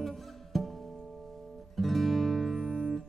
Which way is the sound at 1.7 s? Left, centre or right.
Centre.